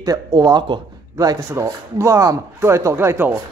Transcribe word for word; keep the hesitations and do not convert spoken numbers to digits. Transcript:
Ovako, gledajte sad ovo, bam, to je to, gledajte ovo.